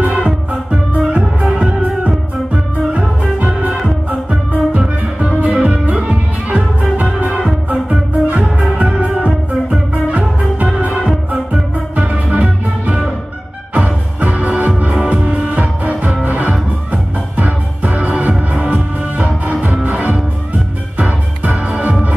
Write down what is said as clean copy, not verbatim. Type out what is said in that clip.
(no speech)